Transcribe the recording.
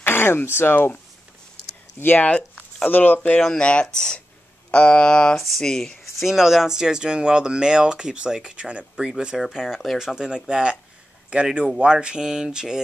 So, yeah, a little update on that. Let's see. Female downstairs doing well. The male keeps, like, trying to breed with her, apparently, or something like that. Got to do a water change.